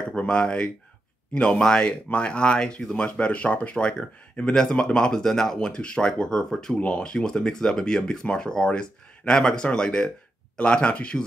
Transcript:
For my, you know, my eye, she's a much better, sharper striker. And Vanessa Demopolous does not want to strike with her for too long. She wants to mix it up and be a mixed martial artist. And I have my concerns like that. A lot of times she chooses